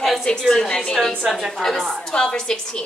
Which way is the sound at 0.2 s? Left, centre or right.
Centre.